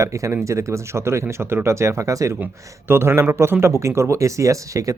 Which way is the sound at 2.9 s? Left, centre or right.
Right.